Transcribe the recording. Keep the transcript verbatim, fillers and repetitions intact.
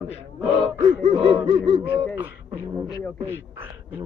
Ok, ok, ok.